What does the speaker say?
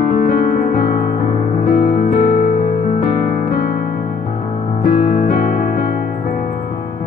(no speech)